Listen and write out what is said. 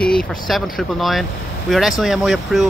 for 7999. We are SIMI approved.